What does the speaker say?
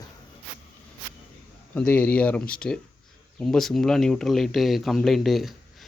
வந்து எரிய ஆரம்பிச்சிட்டு ரொம்ப சிம்பிளாக neutral light complaint.